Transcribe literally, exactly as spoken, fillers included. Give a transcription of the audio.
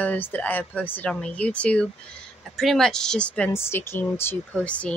That I have posted on my YouTube. I've pretty much just been sticking to posting.